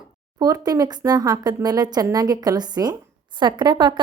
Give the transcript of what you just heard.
ಪೂರ್ತಿ ಮಿಕ್ಸ್ನ ಹಾಕಿದ್ಮೇಲೆ ಚೆನ್ನಾಗಿ ಕಲಸಿ. ಸಕ್ಕರೆ ಪಾಕ.